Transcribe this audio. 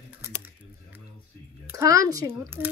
Conching, what the